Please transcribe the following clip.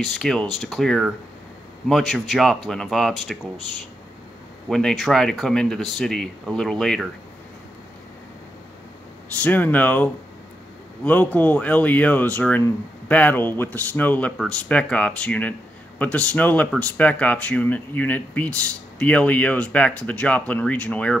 Skills to clear much of Joplin of obstacles when they try to come into the city a little later. Soon, though, local LEOs are in battle with the Snow Leopard Spec Ops unit, but the Snow Leopard Spec Ops unit beats the LEOs back to the Joplin Regional Airport.